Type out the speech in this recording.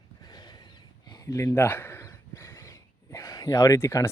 ಇಲ್ಲಿಂದ ಯಾವ ರೀತಿ ಕಾಣಿಸ್ತಾ.